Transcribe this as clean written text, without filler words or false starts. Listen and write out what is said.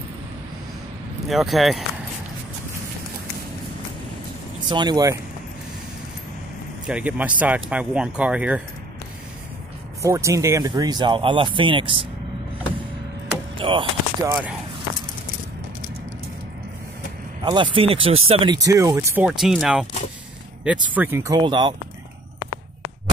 Yeah, okay. So anyway, gotta get my side, my warm car here. 14 damn degrees out. I left Phoenix. Oh, God. I left Phoenix, it was 72. It's 14 now. It's freaking cold out.